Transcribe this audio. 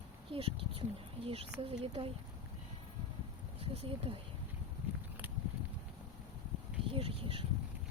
Їж, кіцюня, їж, все з'їдай. Все з'їдай. Їж, їж.